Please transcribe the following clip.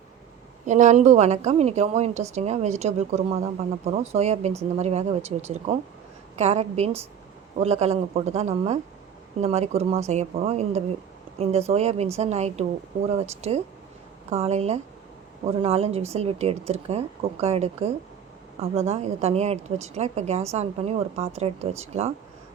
என் அன்பு வணக்கம். இன்றைக்கி ரொம்ப இன்ட்ரெஸ்டிங்காக வெஜிடபிள் குருமா தான் பண்ண போகிறோம். சோயா பீன்ஸ் இந்த மாதிரி வேக வச்சு வச்சுருக்கோம். கேரட் பீன்ஸ், உருளைக்கிழங்கு போட்டு தான் நம்ம இந்த மாதிரி குருமா செய்ய போகிறோம். இந்த சோயா பீன்ஸை நைட்டு ஊற வச்சுட்டு காலையில் ஒரு 4-5 விசில் விட்டு எடுத்திருக்கேன். குக் ஆகிடுக்கு. அவ்வளோதான். இதை தனியாக எடுத்து வச்சுக்கலாம். இப்போ கேஸ் ஆன் பண்ணி ஒரு பாத்திரம் எடுத்து வச்சுக்கலாம்.